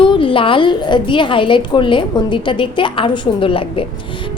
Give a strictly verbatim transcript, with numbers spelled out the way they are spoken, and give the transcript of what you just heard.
লাল দিয়ে হাইলাইট করলে মন্দিরটা দেখতে আরও সুন্দর লাগবে।